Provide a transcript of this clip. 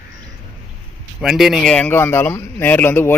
வண்டியை நீங்கள் எங்கே வந்தாலும் நேரில் வந்து.